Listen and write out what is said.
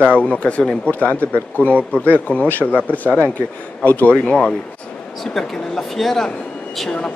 Un'occasione importante per poter conoscere ed apprezzare anche autori nuovi. Sì, perché nella fiera c'è una